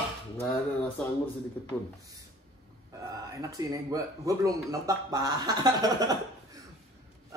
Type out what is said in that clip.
Nggak ada rasa anggur sedikit pun. Enak sih ini, gua belum nebak, Pak.